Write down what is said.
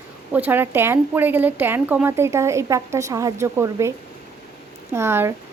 ও ছাড়া ট্যান পড়ে গেলে ট্যান কমাতে এই প্যাকটা সাহায্য করবে। আর।